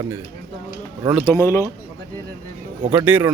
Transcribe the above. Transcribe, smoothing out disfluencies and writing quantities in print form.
29 12.